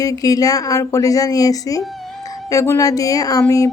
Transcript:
গিলা আর কলিজা নিয়েছি। এগুলা দিয়ে আমি।